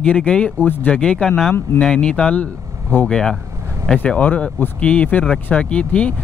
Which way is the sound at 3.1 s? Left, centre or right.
Centre.